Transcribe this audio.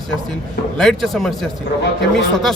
असतील, लाईटच्या समस्या असतील, ते मी स्वतः.